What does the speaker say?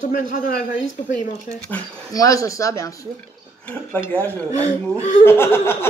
T'emmènera dans la valise pour payer moins cher. Ouais, c'est ça, bien sûr. Bagage, animaux.